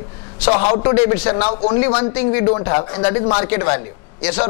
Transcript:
So how to debit, sir? Now only one thing we don't have, and that is market value. Yes or